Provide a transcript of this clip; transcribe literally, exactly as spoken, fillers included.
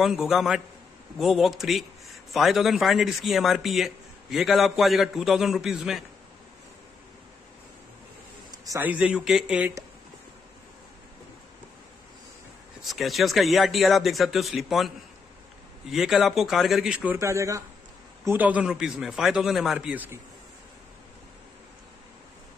Goga Mart Go Walk three five thousand five hundred इसकी MRP है। ये कल आपको आ जाएगा two thousand rupees में। साइज है यूके एट। स्केचर्स का ये आर्टिकल आप देख सकते हो स्लिप ऑन। ये कल आपको कारगर की स्टोर पे आ जाएगा two thousand rupees में, five thousand MRP इसकी।